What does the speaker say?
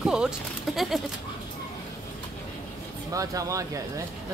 Could. By the time I get there.